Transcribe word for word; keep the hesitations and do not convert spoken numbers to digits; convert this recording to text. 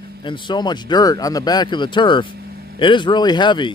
And so much dirt on the back of the turf. It is really heavy.